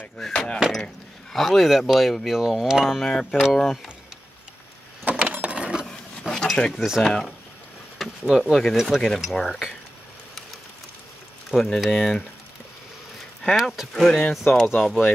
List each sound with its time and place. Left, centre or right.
0.3 s speech: centre
5.0 s a sound: right
6.3 s a sound: centre
7.0 s speech: centre
11.5 s speech: centre
13.6 s speech: centre